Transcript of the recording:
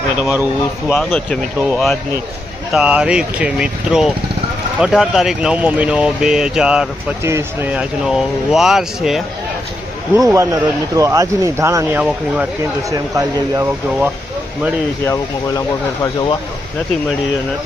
તમારું સ્વાગત છે મિત્રો. આજની તારીખ છે મિત્રો 18 તારીખ, નવમો મહિનો 2025ને આજનો વાર છે ગુરુવારના રોજ. મિત્રો, આજની ધાણાની આવકની વાત કરીએ તો સેમ કાલ જેવી આવક જોવા મળી રહી છે. આવકમાં કોઈ લાંબો ફેરફાર જોવા નથી મળી રહ્યો.